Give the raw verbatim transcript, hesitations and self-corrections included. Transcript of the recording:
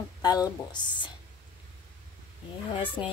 Talbos. Yes, ngayon.